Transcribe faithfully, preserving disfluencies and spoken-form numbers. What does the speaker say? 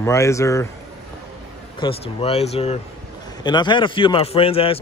Riser, custom riser. And I've had a few of my friends ask